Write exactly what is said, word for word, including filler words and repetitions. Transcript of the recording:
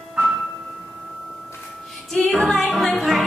Do you like my party?